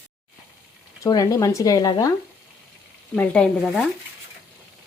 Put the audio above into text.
చూడండి, మంచిగా ఇలాగా మెల్ట్ అయింది కదా.